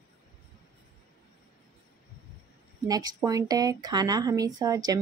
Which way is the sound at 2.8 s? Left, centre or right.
Centre.